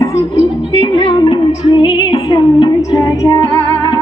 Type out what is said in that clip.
इतना मुझे समझा जा।